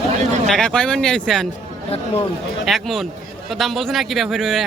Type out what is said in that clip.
টাকা কয় মন নিয়ে আসছেন? এক মন। এক মন। তো দাম বলছে না কি ব্যাপারে?